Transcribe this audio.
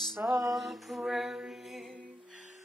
The prairie.